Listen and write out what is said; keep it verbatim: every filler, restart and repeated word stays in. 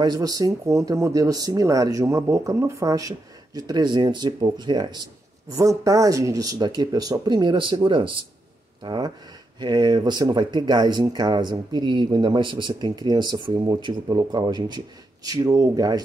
Mas você encontra modelos similares de uma boca na faixa de trezentos e poucos reais. Vantagens disso daqui, pessoal, primeiro a segurança, tá? É, você não vai ter gás em casa, é um perigo, ainda mais se você tem criança, foi o motivo pelo qual a gente tirou o gás.